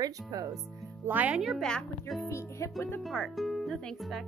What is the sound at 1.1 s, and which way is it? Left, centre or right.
Speech, right.